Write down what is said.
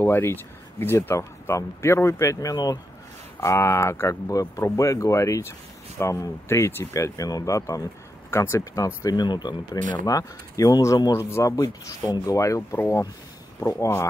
Говорить где-то там первые 5 минут, а как бы про Б говорить там третьи 5 минут, да, там в конце 15 минуты, например, да, и он уже может забыть, что он говорил про А.